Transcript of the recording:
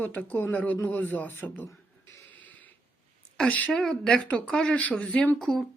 Такого народного засобу. А ще дехто каже, що взимку